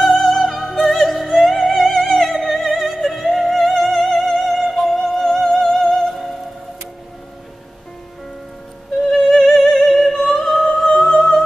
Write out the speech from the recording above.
Un bel dì vedremo.